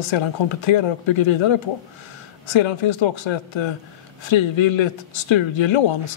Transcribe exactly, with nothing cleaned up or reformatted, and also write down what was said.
Sedan kompletterar och bygger vidare på. Sedan finns det också ett frivilligt studielån.